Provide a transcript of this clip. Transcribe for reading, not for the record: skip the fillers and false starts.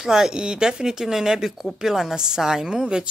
I definitivno je ne bih kupila na sajmu, već